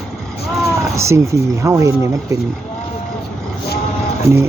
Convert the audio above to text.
สิ่งที่เฮาเห็นนี่มันเป็น อันนี้